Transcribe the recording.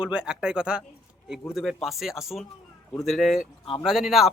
বলবো একটাই কথা, এই গুরুদেবের পাশে আসুন। গুরুদেবের আমরা জানি না।